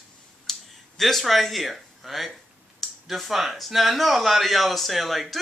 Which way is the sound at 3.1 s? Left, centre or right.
Centre.